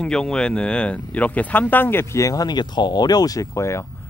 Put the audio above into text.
경우에는 이렇게 3단계 비행하는 게 더 어려우실 거예요.